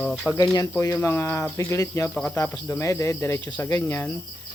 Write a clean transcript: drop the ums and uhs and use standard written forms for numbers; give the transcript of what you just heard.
Pag ganyan po yung mga piglet nyo, pagkatapos dumede, diretso sa ganyan.